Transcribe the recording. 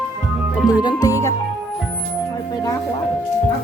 ไปตีดนตรีกัน ไปดาขวา